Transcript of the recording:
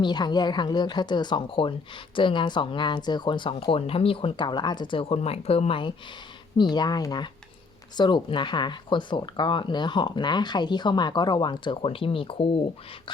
มีทางแยกทางเลือกถ้าเจอสองคน เจองานสองงาน เจอคนสองคน ถ้ามีคนเก่าแล้วอาจจะเจอคนใหม่เพิ่มไหม มีได้นะ สรุปนะคะ คนโสดก็เนื้อหอมนะ ใครที่เข้ามาก็ระวังเจอคนที่มีคู่